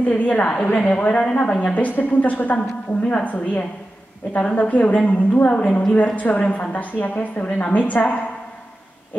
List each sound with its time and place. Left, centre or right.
0.0 s a woman's voice: left
1.5 s a woman's voice: left